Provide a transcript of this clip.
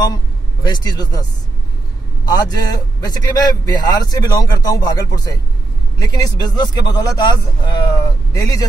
Vestige business. आज basically मैं बिहार से बिलोंग करता हूँ, भागलपुर से, लेकिन इस बिजनेस के बदौलत आज दिल्ली।